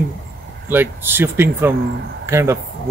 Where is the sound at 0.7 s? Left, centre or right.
Centre.